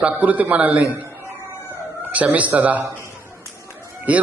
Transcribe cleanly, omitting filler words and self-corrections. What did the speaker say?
ప్రకృతి మనల్ని క్షమిస్తుందా? ఈ